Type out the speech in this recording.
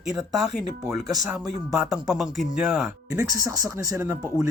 Inatake ni Paul kasama yung batang pamangkin niya. Pinagsasaksak niya sila ng paulit.